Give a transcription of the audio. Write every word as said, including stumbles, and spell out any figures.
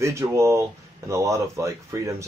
Individual and a lot of like freedoms.